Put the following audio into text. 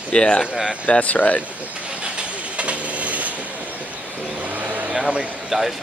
Yeah, like that. That's right. You know how many diet